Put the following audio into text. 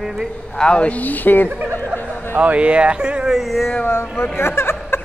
Oh shit. Oh yeah. Oh yeah, motherfucker.